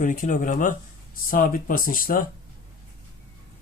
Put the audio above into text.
Kilograma sabit basınçla.